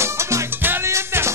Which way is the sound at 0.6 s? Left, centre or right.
Right.